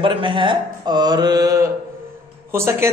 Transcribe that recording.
में है और हो सके।